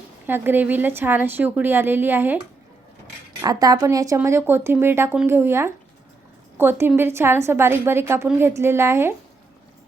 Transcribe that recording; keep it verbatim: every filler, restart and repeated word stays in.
ह्या ग्रेव्हीला छान अशी उकळी आलेली आहे. आता आपण याच्यामध्ये कोथिंबीर टाकून घेऊया. कोथिंबीर छान असं बारीक बारीक कापून घेतलेलं आहे.